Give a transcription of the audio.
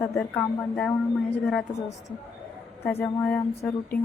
सदर काम बंद आहे म्हणून महेश घरातच असतो, त्याच्यामुळे आमचं रुटीन.